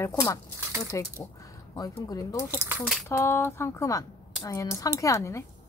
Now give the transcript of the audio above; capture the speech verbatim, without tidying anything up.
달콤한 이렇게 돼 있고, 어, 휘핑크림도 소프터 상큼한, 아 얘는 상쾌한이네.